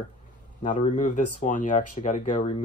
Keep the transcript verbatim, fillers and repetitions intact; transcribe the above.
Now to remove this one, you actually gotta go remove.